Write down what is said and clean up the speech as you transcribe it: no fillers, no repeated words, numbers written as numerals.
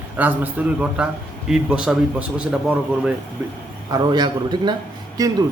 রাজমিস্ত্রি ওই ঘরটা ইট বসাবে, ইট বসাবে, সেটা বড় করবে, আরও ইয়া করবে, ঠিক না? কিন্তু